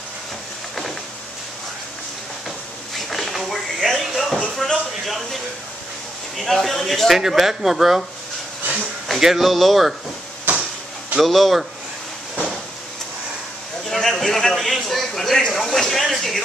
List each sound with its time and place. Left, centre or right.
3.1 s a sound: centre
5.0 s a man's voice: centre
9.2 s a man's voice: centre
10.5 s a sound: right
11.1 s a man's voice: centre
13.8 s a man's voice: centre